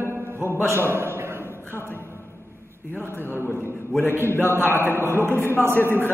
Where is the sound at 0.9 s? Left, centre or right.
Right.